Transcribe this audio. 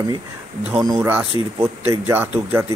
আমি ধনু রাশির প্রত্যেক জাতক জাতিকা।